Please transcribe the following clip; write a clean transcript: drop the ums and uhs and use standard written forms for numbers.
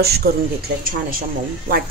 Crush करून घेतल्या छान अशा मऊ.